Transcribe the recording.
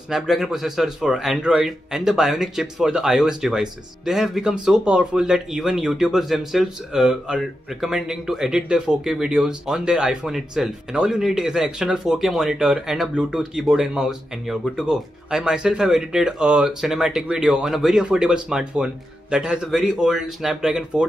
Snapdragon processors for Android and the Bionic chips for the iOS devices. They have become so powerful that even YouTubers themselves are recommending to edit their 4K videos on their iPhone itself. And all you need is an external 4K monitor and a Bluetooth keyboard and mouse, and you're good to go. I myself have edited a cinematic video on a very affordable smartphone that has a very old Snapdragon 4.